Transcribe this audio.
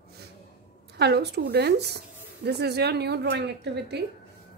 Hello students, this is your new drawing activity.